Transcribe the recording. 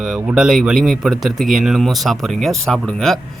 உடலை வலிமைப்படுத்துறதுக்கு என்னென்னமோ சாப்பிட்றீங்க, சாப்பிடுங்க.